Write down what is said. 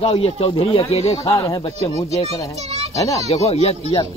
ये चौधरी अकेले खा रहे हैं, बच्चे मुंह देख रहे हैं, है ना। देखो ये।